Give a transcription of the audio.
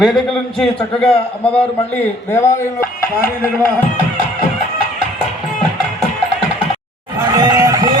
వేదికల నుంచి చక్కగా అమ్మవారు మళ్ళీ దేవాలయంలో కార్యనిర్వహణ.